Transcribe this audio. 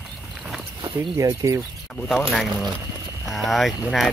Tiếng dơi kêu. Buổi tối hôm nay nha mọi người. Bữa nay.